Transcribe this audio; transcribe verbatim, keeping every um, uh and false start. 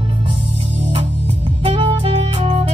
(no speech)